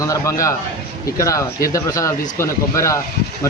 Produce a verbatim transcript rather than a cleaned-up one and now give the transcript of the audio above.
సందర్భంగా ఇక్కడ తీర్థప్రసాదాలు తీసుకొని కొబ్బరి.